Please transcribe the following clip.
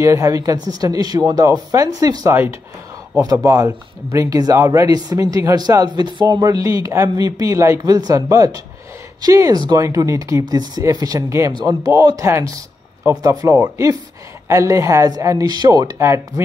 Having consistent issue on the offensive side of the ball. Brink is already cementing herself with former league MVP like Wilson, but she is going to need to keep these efficient games on both ends of the floor if LA has any shot at winning.